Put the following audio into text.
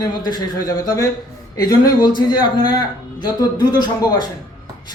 মধ্যে শেষ হয়ে যাবে। তবে এই জন্যই বলছি যে আপনারা যত দ্রুত সম্ভব আসেন।